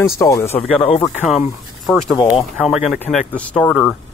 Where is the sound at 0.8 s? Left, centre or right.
Left.